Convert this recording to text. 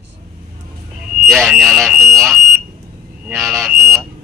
Ya, nyala semua. Nyala semua.